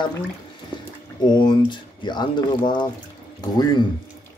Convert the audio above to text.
Und die andere war grün.